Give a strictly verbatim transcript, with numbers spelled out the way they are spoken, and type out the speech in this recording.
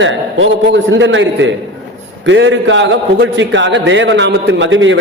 போக போக சிந்தை என்ன ஆயிருச்சு? பேருக்காக, புகழ்ச்சிக்காக தேவநாமத்தின் மகிமையை.